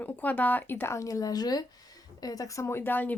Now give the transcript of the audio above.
Układa, idealnie leży. Tak samo idealnie.